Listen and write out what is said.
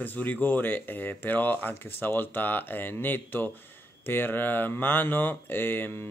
Su rigore, però anche stavolta netto per mano.